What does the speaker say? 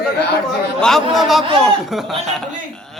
બાપો બાપો.